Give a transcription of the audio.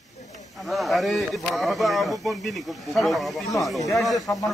Are, abo bini।